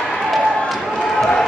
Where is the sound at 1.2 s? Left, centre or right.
Centre.